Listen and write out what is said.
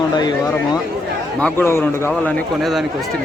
ఉన్నాయి ఈ వారము. మాకు కూడా ఒక రెండు కావాలని కొనేదానికి వస్తుంది.